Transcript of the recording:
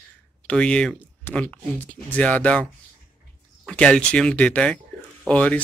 तो ये ज़्यादा कैल्शियम देता है। और इस।